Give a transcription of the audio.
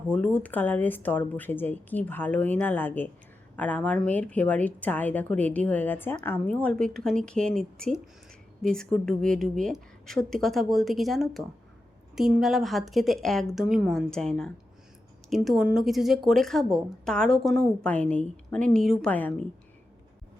হলুদ কালারের স্তর বসে যায়, কি ভালোই না লাগে। আর আমার মেয়ের ফেভারিট চাই দেখো রেডি হয়ে গেছে। আমিও অল্প একটুখানি খেয়ে নিচ্ছি বিস্কুট ডুবিয়ে ডুবিয়ে। সত্যি কথা বলতে কি জানো তো, তিনবেলা ভাত খেতে একদমই মন চায় না, কিন্তু অন্য কিছু যে করে খাবো তারও কোনো উপায় নেই, মানে নিরুপায় আমি।